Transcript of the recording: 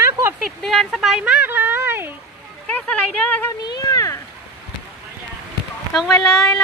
5 ขวบ 10 เดือนสบายมากเลย แค่สไลเดอร์เท่านี้อะ ลงไปเลย